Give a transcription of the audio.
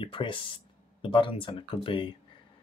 You press the buttons and it could be